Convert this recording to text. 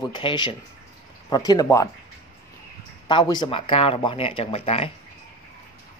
Vacation? ប្រធានបទតើវិស្សមកាលរបស់អ្នកយ៉ាងម៉េចដែរ?